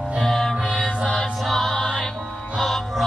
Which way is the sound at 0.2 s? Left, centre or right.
Centre.